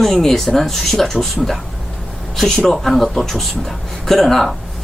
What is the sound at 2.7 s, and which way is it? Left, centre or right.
Speech, centre.